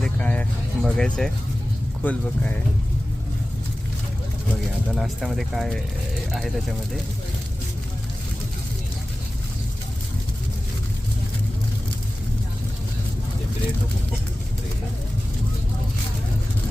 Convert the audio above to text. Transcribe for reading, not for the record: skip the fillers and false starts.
ते काय आहे बघायचं आहे, खोल बघ काय आहे. बघूया आता नाश्त्यामध्ये काय आहे त्याच्यामध्ये. ते ब्रेड.